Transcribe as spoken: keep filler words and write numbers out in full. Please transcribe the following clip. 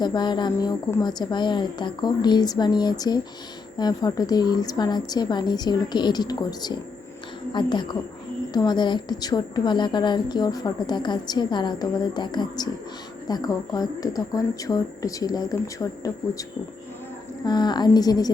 পায় আর আমিও খুব মজা পাই। আর দেখো রিলস বানিয়েছে, ফটোতে রিলস বানাচ্ছে, বানিয়ে সেগুলোকে এডিট করছে। আর দেখো তোমাদের একটা ছোট্টবেলাকার আর কি ওর ফটো দেখাচ্ছে, দাঁড়াও তোমাদের দেখাচ্ছি। দেখো কত তখন ছোট্ট ছিল, একদম ছোট্ট পুচকু। আর নিজে নিজে।